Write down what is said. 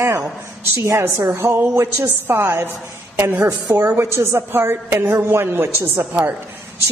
Now she has her whole, which is 5, and her 4, which is a part, and her 1, which is a part.